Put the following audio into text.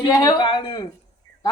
બેહ્યો.